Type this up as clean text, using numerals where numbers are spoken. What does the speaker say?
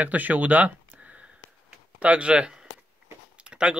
Jak to się uda. Także tak.